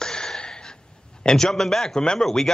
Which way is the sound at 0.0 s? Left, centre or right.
Centre.